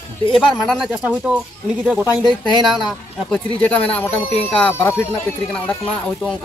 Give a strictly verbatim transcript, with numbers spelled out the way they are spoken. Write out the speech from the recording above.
ᱛᱚ ᱮᱵᱟᱨ ᱢᱟᱸᱰᱟᱨ ᱨᱮᱱᱟᱜ ᱪᱮᱥᱴᱟ ᱦᱚᱭᱛᱳ ᱩᱱᱤ ᱜᱤᱫᱽᱨᱟᱹ ᱜᱚᱴᱟ ᱧᱤᱫᱟᱹᱭ ᱛᱟᱦᱮᱱᱟ ᱚᱱᱟ ᱯᱟᱹᱪᱨᱤ ᱡᱮᱴᱟ ᱢᱮᱱᱟᱜᱼᱟ, ᱢᱚᱴᱟᱢᱩᱴᱤ ᱚᱱᱠᱟ ᱵᱟᱨᱚ ᱯᱷᱤᱴ ᱨᱮᱱᱟᱜ ᱯᱟᱹᱪᱨᱤ ᱠᱟᱱᱟ, ᱚᱸᱰᱮ ᱠᱷᱚᱱᱟᱜ ᱦᱚᱭᱛᱳ ᱚᱱᱠᱟ।